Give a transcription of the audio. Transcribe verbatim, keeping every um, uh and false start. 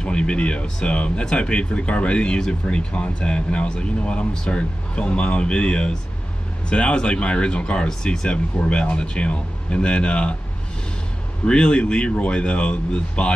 twenty video. So that's how I paid for the car, but I didn't use it for any content. And I was like, you know what, I'm gonna start filming my own videos. So that was like my original car, was C seven Corvette on the channel. And then uh, really Leroy though, the body.